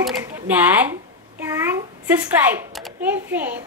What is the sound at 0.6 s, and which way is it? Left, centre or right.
A child's voice, centre.